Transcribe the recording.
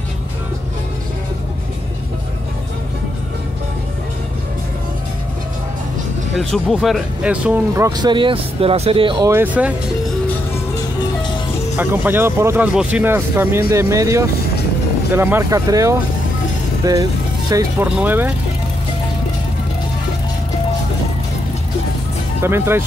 El subwoofer es un Rock Series de la serie OS, acompañado por otras bocinas también de medios de la marca Treo de 6x9. También trae